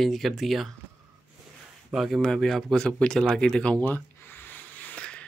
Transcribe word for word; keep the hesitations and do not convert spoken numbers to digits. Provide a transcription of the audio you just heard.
Change कर दिया। बाकी मैं अभी आपको सब कुछ चला के दिखाऊंगा।